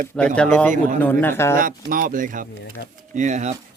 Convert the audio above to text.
เราจะรออุดหนุนนะครับ รับมอบเลยครับ นี่นะครับ นี่นะครับ